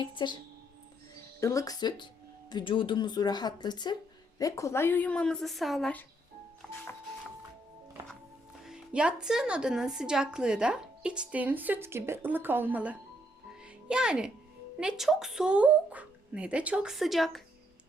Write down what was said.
Demektir. Ilık süt vücudumuzu rahatlatır ve kolay uyumamızı sağlar. Yattığın odanın sıcaklığı da içtiğin süt gibi ılık olmalı. Yani ne çok soğuk ne de çok sıcak.